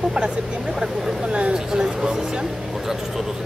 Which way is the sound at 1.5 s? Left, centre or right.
Centre.